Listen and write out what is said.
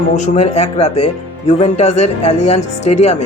মৌসুমের এক রাতে ইউভেন্টাসের অ্যালিয়াঞ্জ স্টেডিয়ামে।